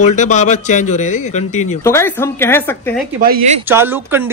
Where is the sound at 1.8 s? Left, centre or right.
Centre.